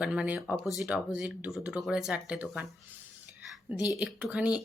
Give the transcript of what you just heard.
মানে opposite opposite দুটো দুটো করে চারটে দোকান দিয়ে একটুখানি।